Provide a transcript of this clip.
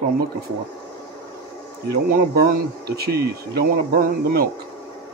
What I'm looking for. You don't want to burn the cheese. You don't want to burn the milk.